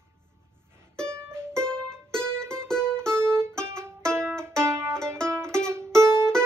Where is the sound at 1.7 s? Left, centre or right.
Centre.